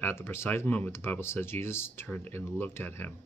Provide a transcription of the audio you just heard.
At the precise moment, the Bible says Jesus turned and looked at him.